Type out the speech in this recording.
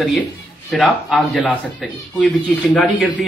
जरिए फिर आप आग जला सकते हैं। कोई भी चीज चिंगारी गिरती।